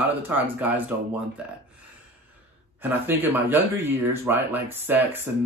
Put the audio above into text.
Lot of the times guys don't want that. And I think in my younger years, right, like sex and